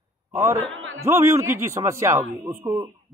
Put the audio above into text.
और जो भी उनकी जी समस्या होगी उसको।